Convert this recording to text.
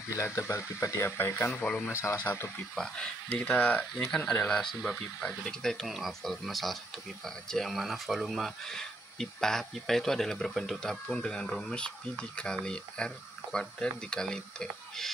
Bila tebal pipa diabaikan, volume salah satu pipa. Jadi kita ini kan adalah sebuah pipa, jadi kita hitung volume salah satu pipa aja, yang mana volume pipa itu adalah berbentuk tabung dengan rumus B dikali R kuadrat dikali T.